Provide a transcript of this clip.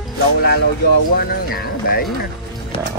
Lâu la lâu do quá nó ngã bể ha.